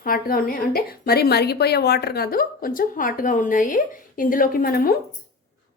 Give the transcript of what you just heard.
హాట్గా ఉన్నాయి అంటే మరీ మరిగిపోయే వాటర్ కాదు, కొంచెం హాట్గా ఉన్నాయి. ఇందులోకి మనము